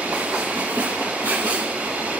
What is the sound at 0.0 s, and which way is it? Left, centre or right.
Train, right.